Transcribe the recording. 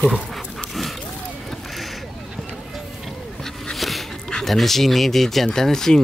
楽しいね、じいちゃん、楽しい。